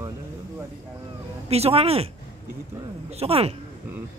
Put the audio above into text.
Pergi seorang eh? Pergi situ lah. Seorang?